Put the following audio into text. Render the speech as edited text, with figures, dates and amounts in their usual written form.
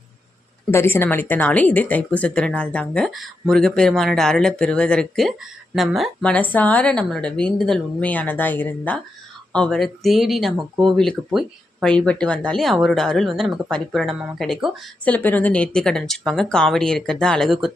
தரிசனம் அளித்த நாளும் இது தைப்பூச திருநாள் தாங்க. முருகப்பெருமானோட அருளை பெறுவதற்கு நம்ம மனசார நம்மளோட வேண்டுதல் உண்மையானதாக இருந்தால் அவரை தேடி நம்ம கோவிலுக்கு போய் வழிபட்டு வந்தாலே அவரோட அருள் வந்து நமக்கு பரிபூரணமாக கிடைக்கும். சில பேர் வந்து நேர்த்திக்கடன் வச்சுருப்பாங்க, காவடி இருக்கிறது, அழகு.